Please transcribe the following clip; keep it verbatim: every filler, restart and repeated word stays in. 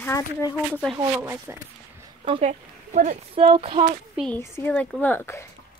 How did I hold this? I hold it like this. Okay, but it's so comfy. See, like, look.